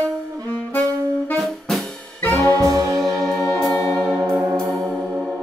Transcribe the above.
(no speech)